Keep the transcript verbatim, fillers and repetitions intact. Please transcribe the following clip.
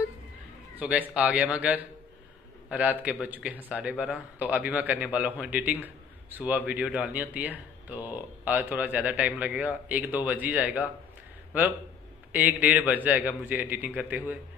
So guys, आ गया मैं घर, रात के बज चुके हैं साढ़े बारह। तो अभी मैं करने वाला हूँ एडिटिंग, सुबह वीडियो डालनी होती है, तो आज थोड़ा ज़्यादा टाइम लगेगा, एक दो बज ही जाएगा, मतलब एक डेढ़ बज जाएगा मुझे एडिटिंग करते हुए।